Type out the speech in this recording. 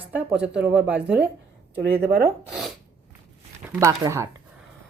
75 নম্বর বাস ধরে চলে যেতে পারো বাখরাহাট।